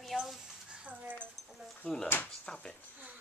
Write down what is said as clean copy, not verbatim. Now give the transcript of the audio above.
Luna, stop it.